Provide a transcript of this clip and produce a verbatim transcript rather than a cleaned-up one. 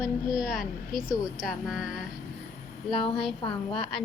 พื่อนๆ พี่สุจะมา เล่าให้ฟังว่า